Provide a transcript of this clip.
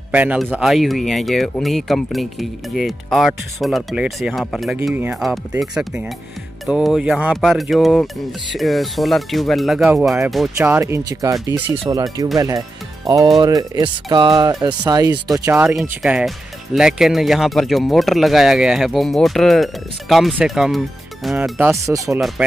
Panels आई हुई हैं, ये उन्हीं कंपनी की ये 8 सोलर प्लेट्स यहाँ पर लगी हुई हैं, आप देख सकते हैं। तो यहाँ पर जो सोलर ट्यूबवेल लगा हुआ है वो 4 इंच का DC solar tubewell है और इसका साइज़ तो 4 इंच का है, लेकिन यहाँ पर जो मोटर लगाया गया है वो मोटर कम से कम 10 सोलर।